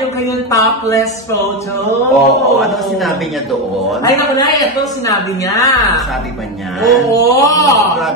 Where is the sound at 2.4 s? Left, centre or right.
Centre.